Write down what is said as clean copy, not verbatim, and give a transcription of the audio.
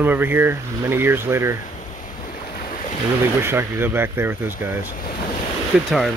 Over here many years later. I really wish I could go back there with those guys. Good times.